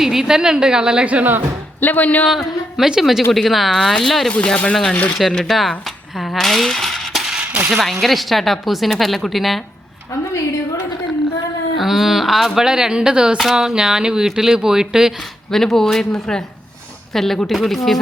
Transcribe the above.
ചിരി തന്നെ ഉണ്ട് കള്ളലക്ഷണം അല്ലേ പൊന്നോ? ഉമ്മച്ചി കുട്ടിക്ക് നല്ലൊരു പുതിയ പെണ്ണം കണ്ടുപിടിച്ചിട്ടുണ്ട് കേട്ടാ. ഹായ്. പക്ഷെ ഭയങ്കര ഇഷ്ടാട്ടോ അപ്പൂസിനെ ഫെല്ലക്കുട്ടീനെ. അവളെ 2 ദിവസം ഞാൻ വീട്ടിൽ പോയിട്ട് ഇവന് പോവായിരുന്നു ഫെല്ലക്കുട്ടി കുളിക്ക്.